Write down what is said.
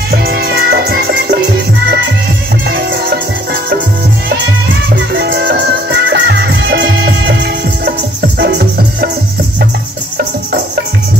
(no speech)